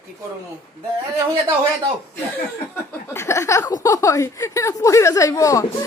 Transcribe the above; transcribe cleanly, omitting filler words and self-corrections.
কি করবো? আরে হইয়া দাও, হইয়া দাও। কই পইরা যাইব।